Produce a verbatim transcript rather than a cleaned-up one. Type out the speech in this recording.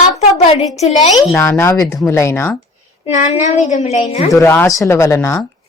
పాపభరితులై నానా విధములైన నానా విధములైన దురాశల వలన.